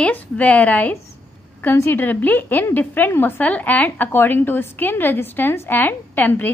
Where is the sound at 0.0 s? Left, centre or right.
Left.